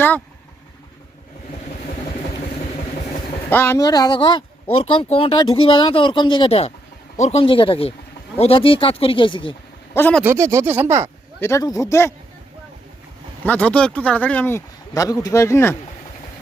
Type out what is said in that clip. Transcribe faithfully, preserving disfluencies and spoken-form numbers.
যাও। হ্যাঁ, আমি ওটা দেখো ওরকম কোনটায় ঢুকি বাজানো তো ওরকম জায়গাটা, ওরকম জায়গাটাকে ওটা দিয়ে কাজ করি গেছি কি। ও সম্পা ধরতে ধরতে সম্পা, এটা একটু ধরতে মা, ধরতে একটু তাড়াতাড়ি, আমি ধাবি উঠি পারি না।